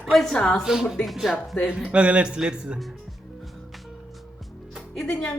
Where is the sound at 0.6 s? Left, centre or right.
Centre.